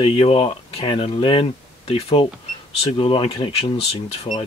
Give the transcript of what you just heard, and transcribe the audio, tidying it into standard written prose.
UART, CAN and LIN, default, signal line connections, Signifyd